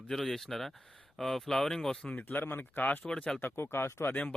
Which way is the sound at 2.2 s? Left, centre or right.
Left.